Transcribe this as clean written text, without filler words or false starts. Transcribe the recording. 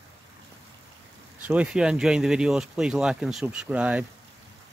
So if you're enjoying the videos, please like and subscribe.